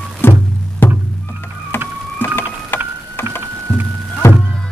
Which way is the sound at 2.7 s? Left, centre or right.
Left.